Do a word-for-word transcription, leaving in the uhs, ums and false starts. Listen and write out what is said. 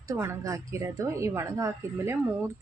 ಒಣಗಾಕಿರೋದು. ಈ ಒಣಗಾಕಿದ್ಮೇಲೆ ಮೂರು.